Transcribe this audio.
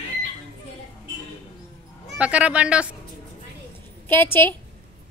పక్కరా బండి. క్యాచ్ చేయి.